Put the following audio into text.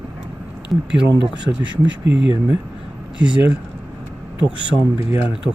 1.19'a düşmüş, 1.20. Dizel 91, yani.